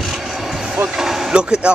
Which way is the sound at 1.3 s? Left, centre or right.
Centre.